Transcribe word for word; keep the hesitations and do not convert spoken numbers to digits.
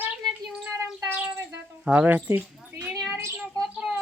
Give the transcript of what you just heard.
નથી ઉનાળામાં તાવ આવે જતો. આવે હતી. એણે આ રીતનો કોથળો.